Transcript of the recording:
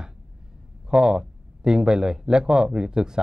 ก็ทิ้งไปเลย และก็ศึกษา